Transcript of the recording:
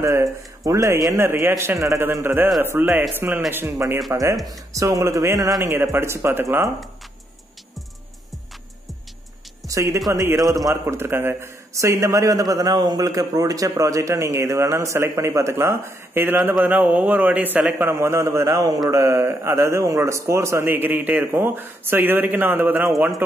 அந்த உள்ள என்ன ரியாக்ஷன் நடக்குதுன்றதை அதை ஃபுல்லாக எக்ஸ்பிளனேஷன் பண்ணியிருப்பாங்க. ஸோ உங்களுக்கு வேணும்னா நீங்கள் இதை படித்து பார்த்துக்கலாம். ஸோ இதுக்கு வந்து 20 மார்க் கொடுத்துருக்காங்க. ஸோ இந்த மாதிரி வந்து பார்த்தீங்கன்னா உங்களுக்கு பிடிச்ச ப்ராஜெக்டை நீங்கள் எது வேணாலும் செலக்ட் பண்ணி பார்த்துக்கலாம். இதில் வந்து பார்த்தீங்கன்னா ஒவ்வொரு வாட்டியும் செலக்ட் பண்ணும்போது வந்து பார்த்தீங்கன்னா உங்களோட ஸ்கோர்ஸ் வந்து எகிரிக்கிட்டே இருக்கும். ஸோ இது வரைக்கும் நான் வந்து பார்த்தீங்கன்னா 1.